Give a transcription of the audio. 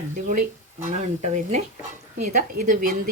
അടിപൊളി മണമാണ് കേട്ടോ വരുന്നത്. ഇനി ഇത് വെന്ത്.